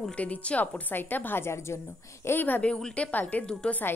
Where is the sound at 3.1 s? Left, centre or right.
Left.